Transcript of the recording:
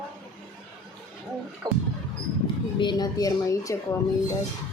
બેન અત્યારમાં હિચકવા માંડ્યા છે.